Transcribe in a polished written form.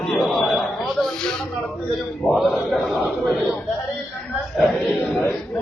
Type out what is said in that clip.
ബോധവൽക്കരണം നടത്തുകയും ലഹരിയിൽ നിന്ന്.